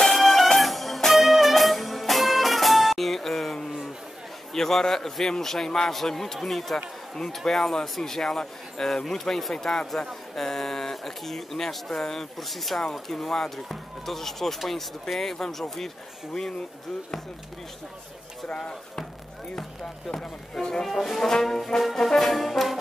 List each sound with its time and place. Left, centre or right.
0.0 s music: centre
4.6 s speech: centre
12.4 s brass instrument: centre
13.7 s speech: centre
14.6 s brass instrument: centre
15.6 s speech: centre
18.6 s speech: left
20.8 s brass instrument: centre
21.2 s speech: centre
21.9 s brass instrument: centre